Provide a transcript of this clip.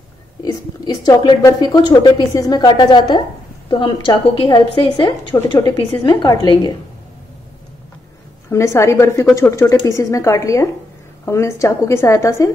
इस चॉकलेट बर्फी को छोटे पीसेस में काटा जाता है, तो हम चाकू की हेल्प से इसे छोटे छोटे पीसेस में काट लेंगे। हमने सारी बर्फी को छोटे छोटे पीसेस में काट लिया है। हम इस चाकू की सहायता से